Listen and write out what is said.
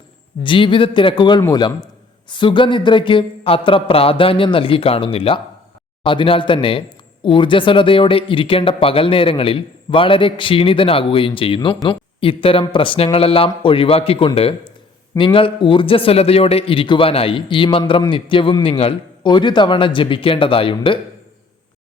ജീവിത തിരക്കുകൾ മൂലം സുഖനിദ്രയ്ക്ക് അത്ര പ്രാധാന്യം നൽകി കാണുന്നില്ല. അതിനാൽ തന്നെ ഊർജ്ജസ്വലതയോടെ ഇരിക്കേണ്ട പകൽ നേരങ്ങളിൽ വളരെ ക്ഷീണിതനാകുകയും ചെയ്യുന്നു. ഇത്തരം പ്രശ്നങ്ങളെല്ലാം ഒഴിവാക്കിക്കൊണ്ട് നിങ്ങൾ ഊർജ്ജസ്വലതയോടെ ഇരിക്കുവാനായി ഈ മന്ത്രം നിത്യവും നിങ്ങൾ ഒരു തവണ ജപിക്കേണ്ടതായുണ്ട്.